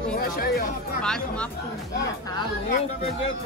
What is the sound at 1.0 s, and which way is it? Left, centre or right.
Speech, centre.